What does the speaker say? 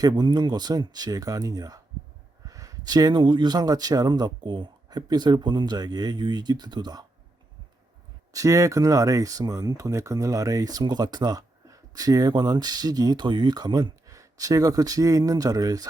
묻는 것은 지혜가 아니니라. 지혜는 유산같이 아름답고 햇빛을 보는 자에게 유익이 되도다. 지혜의 그늘 아래에 있음은 돈의 그늘 아래에 있음과 같으나 지혜에 관한 지식이 더 유익함은 지혜가 그 지혜 있는 자를